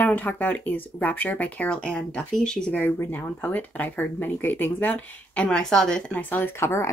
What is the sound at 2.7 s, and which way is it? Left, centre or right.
Speech, left.